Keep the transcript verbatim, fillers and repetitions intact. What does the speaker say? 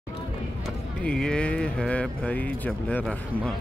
ये है भाई जबल रहमा।